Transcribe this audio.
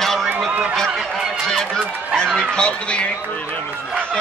With Rebecca Alexander, and we come to the anchor.